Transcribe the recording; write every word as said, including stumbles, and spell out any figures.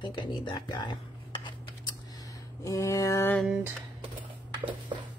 I think I need that guy. And